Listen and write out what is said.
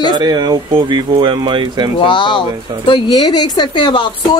सारे हैं, Oppo, Vivo, MI, Samsung सब हैं सारे। तो ये देख सकते हैं अब आप। सो।